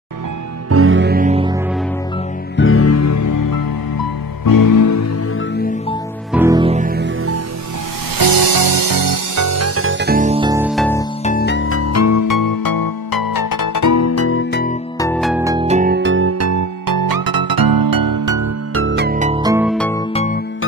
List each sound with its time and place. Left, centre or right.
0.7 s music: right; by 1.6 s centre
2.5 s music: left
5.6 s music: centre
6.3 s music: centre
8.2 s music: right; by 11.1 s centre
11.2 s music: left
15.0 s music: centre; by 18.5 s right
18.8 s music: right; by 20.0 s centre